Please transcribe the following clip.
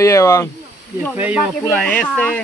Lleva. Bien feo, pura S.